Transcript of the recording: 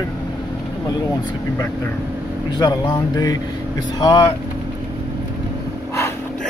My little one's sleeping back there. We just had a long day. It's hot.